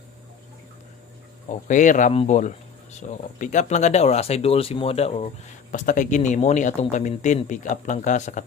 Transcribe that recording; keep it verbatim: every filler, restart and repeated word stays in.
Okay, rumble. So pick up lang kada or asay duol si moda or basta kay kini mo ni atong pamintin, pick up lang ka sa.